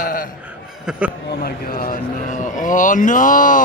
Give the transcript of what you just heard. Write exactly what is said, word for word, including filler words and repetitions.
Oh my god, no. Oh no!